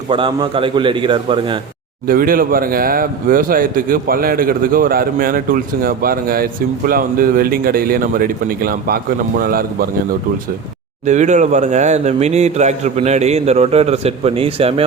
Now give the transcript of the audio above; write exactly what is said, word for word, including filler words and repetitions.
படாமல் களைக்கொல்லி அடிக்கிறார் பாருங்க. இந்த வீடியோவில் பாருங்கள், விவசாயத்துக்கு பள்ளம் எடுக்கிறதுக்கு ஒரு அருமையான டூல்ஸுங்க. பாருங்கள், சிம்பிளாக வந்து வெல்டிங் கடையிலேயே நம்ம ரெடி பண்ணிக்கலாம். பார்க்க ரொம்ப நல்லா இருக்கு பாருங்கள் இந்த டூல்ஸு. இந்த வீடியோவில் பாருங்கள், இந்த மினி டிராக்டர் பின்னாடி இந்த ரொட்டேட்டர் செட் பண்ணி செமையாக.